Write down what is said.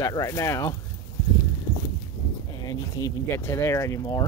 That right now, and you can't even get to there anymore.